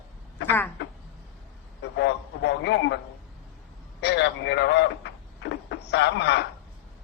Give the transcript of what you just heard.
ค่ะ บอกโยมมันแอมนี่แหละว่า35